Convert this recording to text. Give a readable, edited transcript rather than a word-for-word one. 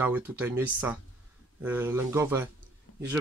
Tutaj miejsca lęgowe i